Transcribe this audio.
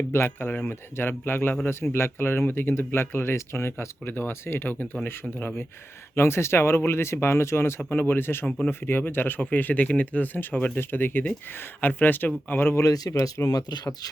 Black কালারের মধ্যে। যারা ব্ল্যাক লাভার আছেন, ব্ল্যাক কালারের মধ্যে কিন্তু ব্ল্যাক কালারের স্টোনের কাজ করে দেওয়া আছে, এটাও কিন্তু অনেক সুন্দর হবে। লং সাইজটা আবারও বলে দিচ্ছি, 52, 54, 56 বডি সাইজ সম্পূর্ণ ফ্রি হবে। যারা শপে এসে দেখে নিতে চাচ্ছেন, সব অ্যাড্রেসটা দেখিয়ে দিই। আর প্রাইসটা আবারও বলে দিচ্ছি, প্রাইস পড়বে মাত্র।